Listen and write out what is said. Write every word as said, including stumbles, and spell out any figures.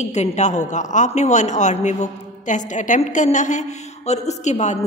एक घंटा होगा। आपने वन आवर में वो टेस्ट अटेम्प्ट करना है और उसके बाद।